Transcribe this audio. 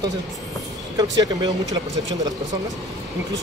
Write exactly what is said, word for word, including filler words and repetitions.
Entonces, creo que sí ha cambiado mucho la percepción de las personas, incluso.